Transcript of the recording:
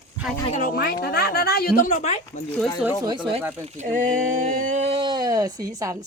ถ่ายกับดอกไม้ดาดาดาดาอยู่ตรงดอกไม้ มันอยู่ สวยสวยสวยสวย กลายเป็นสี เออ สีสัน